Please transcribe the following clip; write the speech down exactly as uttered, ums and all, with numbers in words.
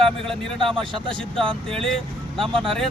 ನಿರ್ನಾಮ ಶತಸಿದ್ಧ ಅಂತೇಳಿ ನಮ್ಮ ನರೇಂದ್ರ.